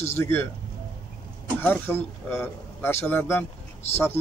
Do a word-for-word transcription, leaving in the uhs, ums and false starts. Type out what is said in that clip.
Xavfsizligi, har xil e, narsalardan.